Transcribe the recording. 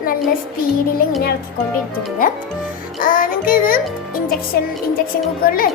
നല്ല സ്പീഡിൽ ഇങ്ങനെ ഇളക്കിക്കൊണ്ടിരിക്കുന്നത്. നിങ്ങൾക്കിത് ഇഞ്ചക്ഷൻ കുക്കറിൽ.